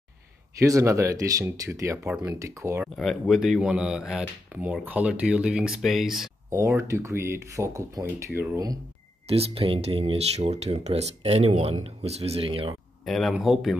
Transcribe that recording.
Here's another addition to the apartment decor. All right, whether you want to add more color to your living space or to create focal point to your room, this painting is sure to impress anyone who's visiting your. And I'm hoping